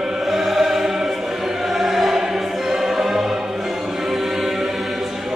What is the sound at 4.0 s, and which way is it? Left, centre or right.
Music, centre.